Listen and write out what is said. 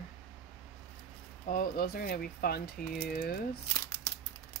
Oh, those are going to be fun to use.